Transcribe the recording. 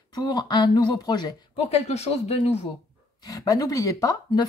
Pour un nouveau projet, pour quelque chose de nouveau. Bah, n'oubliez pas, ne